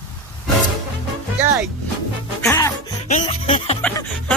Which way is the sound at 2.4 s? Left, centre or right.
Centre.